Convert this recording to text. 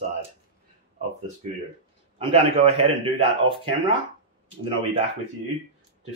Side of the scooter. I'm going to go ahead and do that off camera, and then I'll be back with you to